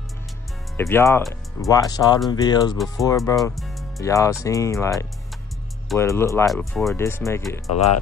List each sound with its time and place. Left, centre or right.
0.7 s speech: centre
3.3 s speech: centre
7.7 s speech: left